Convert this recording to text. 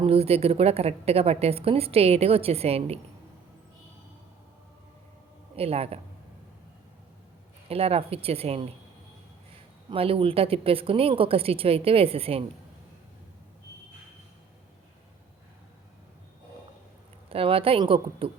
Loose దగ్గర కూడా కరెక్ట్గా పట్టేసుకుని స్ట్రైట్గా వచ్చేసేయండి. ఇలాగా ఇలా రఫ్ ఇచ్చేసేయండి. మళ్ళీ ఉల్టా తిప్పేసుకుని ఇంకొక స్టిచ్ అయితే వేసేసేయండి. తర్వాత ఇంకో కుట్టు.